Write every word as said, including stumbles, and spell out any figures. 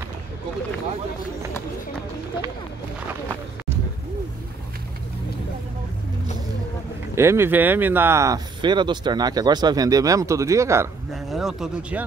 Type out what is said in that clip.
M V M na Feira dos Osternack. Agora você vai vender mesmo todo dia, cara? Não, todo dia.